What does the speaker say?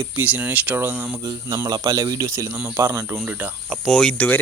ഗപ്പീസിനാണ് ഇഷ്ടമുള്ളത് നമുക്ക് നമ്മളെ പല വീഡിയോസിലും നമ്മൾ പറഞ്ഞിട്ടുണ്ട് കേട്ടോ. അപ്പോൾ ഇതുവരെ.